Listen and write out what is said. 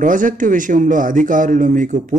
project విషయంలో అధికారులు మీకు